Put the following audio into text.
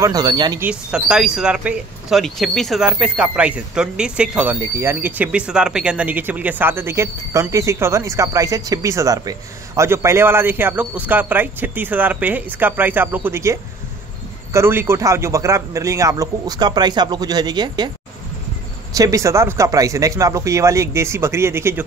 7,000 यानी कि 27,000 पे, सॉरी 26,000 पे इसका प्राइस है, 26,000 देखिए, यानी कि 26,000 रुपये के अंदर निगेशियबल के साथ है। देखिए 26,000 इसका प्राइस है, 26,000 पे। और जो पहले वाला देखिए आप लोग उसका प्राइस 36,000 पे है। इसका प्राइस आप लोग को देखिए करूली कोठा जो बकरा मिलेगा आप लोग को उसका प्राइस आप लोग को जो है देखिए 26,000 उसका प्राइस है। नेक्स्ट में आप लोग को ये वाली एक देसी बकरी है देखिए जो।